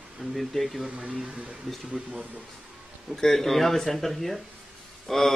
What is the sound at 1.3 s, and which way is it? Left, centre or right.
Speech, right.